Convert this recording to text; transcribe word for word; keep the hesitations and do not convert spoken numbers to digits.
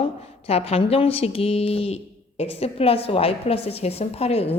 자, 방정식이 x 플러스 y 플러스 z는 팔의.